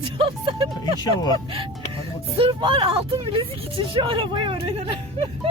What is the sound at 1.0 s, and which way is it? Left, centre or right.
Speech, centre.